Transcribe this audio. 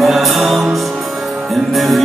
Rounds, and every